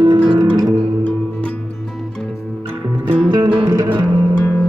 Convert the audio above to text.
(no speech)